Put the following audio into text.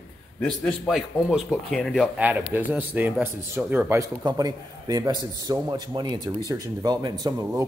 This bike almost put Cannondale out of business. They invested so, they're a bicycle company. They invested so much money into research and development, and some of the local